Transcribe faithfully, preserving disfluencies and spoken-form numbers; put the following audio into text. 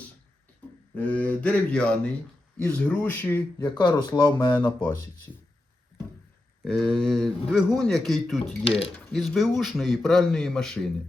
Е, Дерев'яний, із груші, яка росла в мене на пасіці. Е, Двигун, який тут є, із беушної пральної машини.